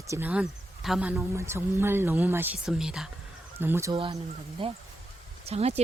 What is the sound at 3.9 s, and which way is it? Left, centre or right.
Speech, right.